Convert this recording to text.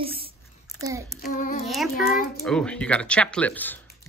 The Yamper. Oh, you got a chapped lips.